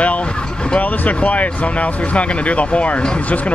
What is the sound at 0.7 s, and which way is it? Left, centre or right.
Speech, left.